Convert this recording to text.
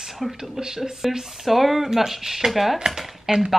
So delicious. There's so much sugar and butter.